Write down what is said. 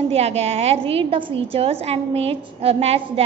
दिया गया है, read the features and match.